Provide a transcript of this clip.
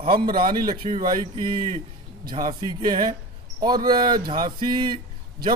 हम रानी लक्ष्मीबाई की झांसी के हैं और झांसी जब।